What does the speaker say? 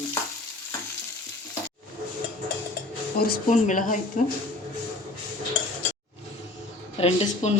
1 spoon மிளகாய்த்தூள், 2 spoon.